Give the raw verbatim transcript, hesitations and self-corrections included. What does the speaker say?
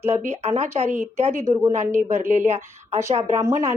मतलबी, अनाचारी इत्यादी दुर्गुणांनी भरलेल्या अशा ब्राह्मणाने.